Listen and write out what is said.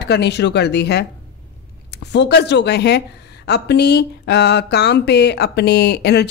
करनी शुरू कर दी है, फोकस्ड हो गए हैं अपनी काम पे, अपने एनर्जी।